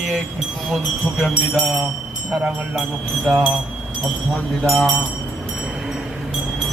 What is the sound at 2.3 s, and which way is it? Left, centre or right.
Speech, centre.